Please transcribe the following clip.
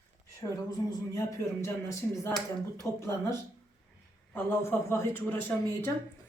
Şöyle uzun uzun yapıyorum canlar. Şimdi zaten bu toplanır. Vallahi ufak ufak hiç uğraşamayacağım.